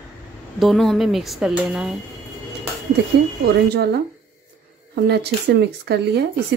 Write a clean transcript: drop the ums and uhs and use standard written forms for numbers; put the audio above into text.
दोनों हमें मिक्स कर लेना है। देखिए ऑरेंज वाला हमने अच्छे से मिक्स कर लिया है। इसी